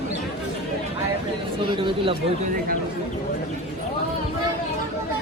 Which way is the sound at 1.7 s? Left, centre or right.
Centre.